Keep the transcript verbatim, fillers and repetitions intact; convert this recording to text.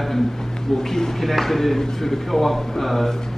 And we'll keep connected in through the co-op uh,